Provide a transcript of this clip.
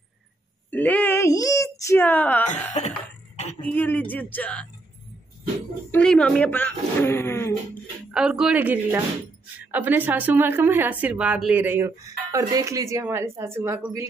ले ये चाय, ये लीजिए चाय। ले मामी अपना और गोड़े गिरिला। अपने सासू माँ का मैं आशीर्वाद ले रही हूँ। और देख लीजिए हमारे सासू माँ को बिल्कुल।